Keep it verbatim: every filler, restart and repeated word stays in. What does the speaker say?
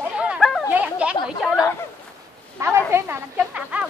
Dây ăn gian nghỉ chơi luôn. Bảo quay phim là làm chứng nè, phải không?